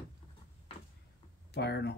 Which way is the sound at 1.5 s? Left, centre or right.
Left.